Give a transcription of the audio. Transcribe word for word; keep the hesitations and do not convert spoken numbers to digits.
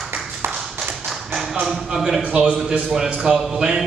And I'm, I'm gonna close with this one. It's called Blend.